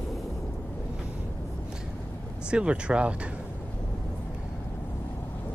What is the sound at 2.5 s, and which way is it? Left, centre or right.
Speech, centre.